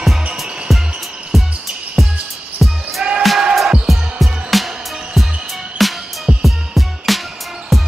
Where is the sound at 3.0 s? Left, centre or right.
Centre.